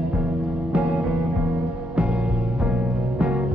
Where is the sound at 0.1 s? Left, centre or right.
Right.